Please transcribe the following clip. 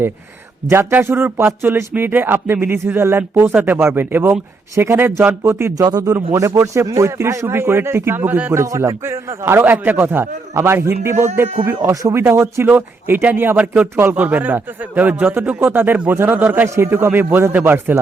যাত্রা শুরুর 45 মিনিটে আপনি মিনি সুইজারল্যান্ড পৌঁছাতে পারবেন এবং সেখানে জনপ্রতি যতদূর মনে পড়ছে 35 রুপি করে টিকিট বুকিং করেছিলাম। আরও একটা কথা, আমার হিন্দি বলতে খুবই অসুবিধা হচ্ছিল, এটা নিয়ে আবার কেউ ট্রল করবেন না। তবে যতটুকু তাদের বোঝানো দরকার সেটুকু আমি বোঝাতে পারছিলাম।